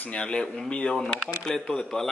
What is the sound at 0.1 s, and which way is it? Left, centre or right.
Speech, centre.